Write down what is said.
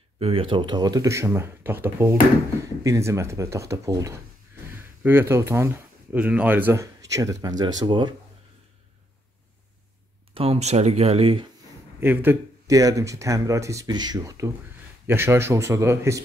Böyük yataq otağıdır, döşəmə taxta poldur. Birinci mərtəbə taxta poldur. Böyük yataq otağının özünün ayrıca 2 ədəd pəncərəsi var. Tam səliqəli. Evdə deyərdim ki, təmirat heç bir iş yoxdur. Yaşayış olsa da heç.